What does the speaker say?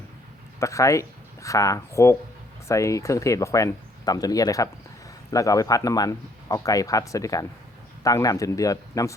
ตะไคร้ ข่า โขลก ใส่เครื่องเทศ บะแควน ตำจนละเอียดเลยครับ แล้วก็เอาไปผัดน้ำมัน เอาไก่ผัดใส่ด้วยกั๋น ตั้งน้ำจนเดือด น้ำ